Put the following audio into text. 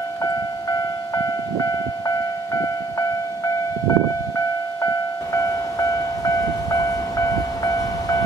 (no speech)